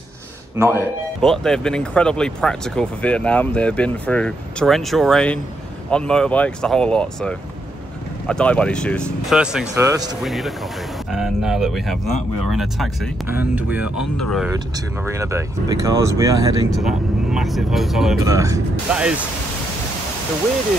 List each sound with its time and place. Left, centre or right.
0.6 s speech: centre
10.2 s speech: centre
15.0 s speech: centre
16.7 s speech: centre
18.2 s speech: centre